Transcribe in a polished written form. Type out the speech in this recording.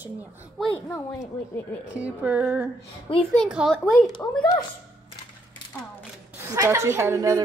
Wait, no, wait. Cooper. We've been calling. Wait, oh my gosh. Oh. You thought you had another.